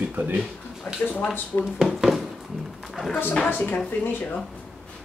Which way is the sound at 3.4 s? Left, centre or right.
Left.